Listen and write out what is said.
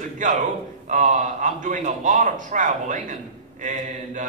Ago, I'm doing a lot of traveling, and